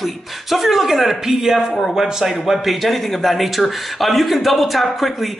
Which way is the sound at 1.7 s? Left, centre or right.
Centre.